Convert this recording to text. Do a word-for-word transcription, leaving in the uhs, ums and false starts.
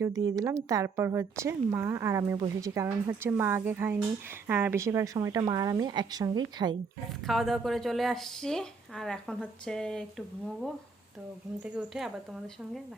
দিয়ে দিলাম। তারপর হচ্ছে মা আর আমি বসেছি, কারণ হচ্ছে মা আগে খায়নি, আর বেশিরভাগ সময়টা মা আর আমি একসঙ্গেই খাই। খাওয়া দাওয়া করে চলে আসছি, আর এখন হচ্ছে একটু ঘুমোবো। তো ঘুম থেকে উঠে আবার তোমাদের সঙ্গে।